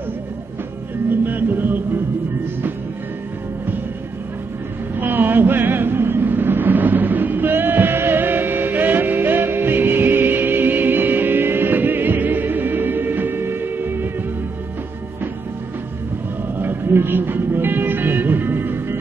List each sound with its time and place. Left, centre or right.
1.2 s music: right
4.9 s vehicle: right
16.5 s music: right